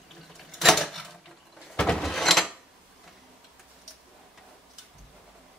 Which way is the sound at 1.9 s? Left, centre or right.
Centre.